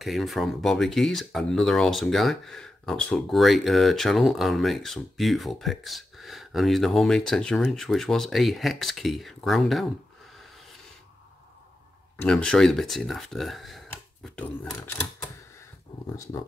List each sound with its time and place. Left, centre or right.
0.0 s speech: centre
12.2 s speech: centre